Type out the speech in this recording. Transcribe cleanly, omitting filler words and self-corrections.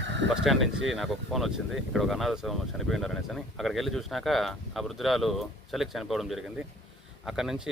Bus stand నుంచి నాకు ఒక ఫోన్ వచ్చింది, ఇక్కడ ఒక అనాథ శవం చనిపోయినారు అనేసి. అక్కడికి వెళ్ళి చూసినాక ఆ వృద్ధురాలు చలికి చనిపోవడం జరిగింది. అక్కడి నుంచి.